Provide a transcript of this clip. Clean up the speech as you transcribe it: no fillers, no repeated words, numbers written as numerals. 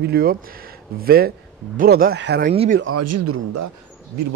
Ve burada herhangi bir acil durumda bir